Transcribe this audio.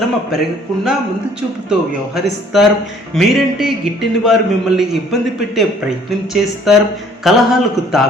శ్రమ పెరగకుండా ముందు చూపుతో వ్యవహరిస్తారు. మీరంటే గిట్టని వారు మిమ్మల్ని ఇబ్బంది పెట్టే ప్రయత్నం చేస్తారు. కలహాలకు.